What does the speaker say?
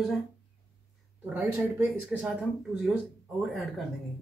हैं, तो right side पे इसके साथ हम 2 जीरोस और ऐड कर देंगे।